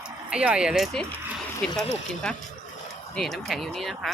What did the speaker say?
อร่อยอย่าเลยสิ กินซะลูกกินซะ นี่น้ำแข็งอยู่นี่นะคะ